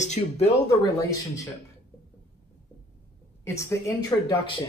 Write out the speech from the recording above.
To build a relationship. It's the introduction.